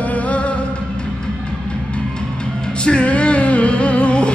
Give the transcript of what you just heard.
You.